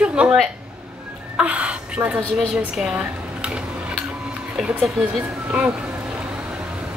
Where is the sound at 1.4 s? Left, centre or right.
Right.